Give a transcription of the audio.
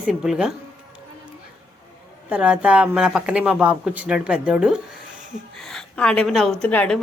సింపుల్గా. తర్వాత మన పక్కనే మా బాబు కూర్చున్నాడు, పెద్దోడు. ఆడేమో నవ్వుతున్నాడు.